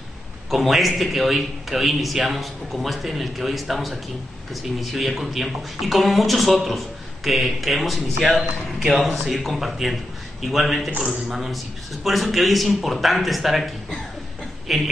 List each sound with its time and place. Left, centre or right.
0.5 s a man's voice: centre
14.7 s a man's voice: centre